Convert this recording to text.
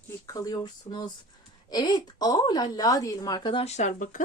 Kalıyorsunuz. Evet, oh la la diyelim arkadaşlar, bakın.